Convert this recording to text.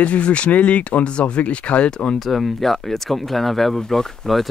Seht, wie viel Schnee liegt und es ist auch wirklich kalt und ja, jetzt kommt ein kleiner Werbeblock. Leute,